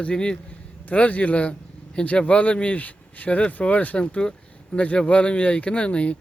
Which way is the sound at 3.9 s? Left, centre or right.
Left.